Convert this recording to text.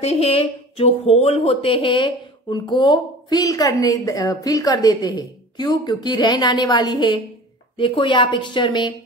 हैं जो होल होते हैं उनको फिल कर देते हैं। क्यों? क्योंकि रेन आने वाली है। देखो यहाँ पिक्चर में।